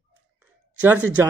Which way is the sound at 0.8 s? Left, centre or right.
Centre.